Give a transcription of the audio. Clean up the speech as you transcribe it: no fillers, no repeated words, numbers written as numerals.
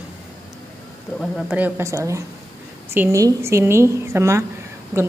Tuh, paper ya soalnya. Sini, sini sama.